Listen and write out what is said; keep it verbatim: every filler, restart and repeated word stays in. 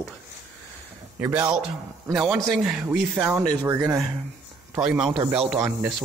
Your belt. Now, one thing we found is we're gonna probably mount our belt on this